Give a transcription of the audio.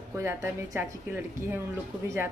को जाता है, मेरी चाची की लड़की है उन लोग को भी जाता।